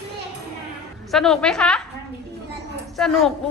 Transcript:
สนุกไหมคะ สนุก